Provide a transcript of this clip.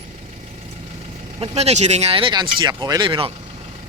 มันจังสิได้ง่ายในการเสียบเข้าไปเลยพี่น้อง